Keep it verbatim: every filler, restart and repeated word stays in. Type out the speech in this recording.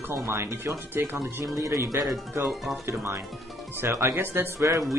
Coal mine. If you want to take on the gym leader, you better go off to the mine. So I guess that's where we.